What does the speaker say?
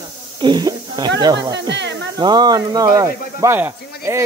Yo lo voy a encender, hermano. No, no, no, vaya.